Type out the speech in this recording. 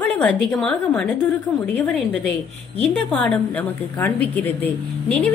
அதிகமாக மனதுருக்கம் உடையவர் என்பதை இந்த பாடம் நமக்கு காண்பிக்கிறது.